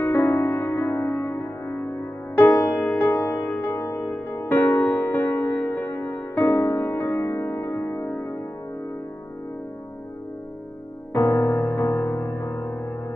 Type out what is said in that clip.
(no speech)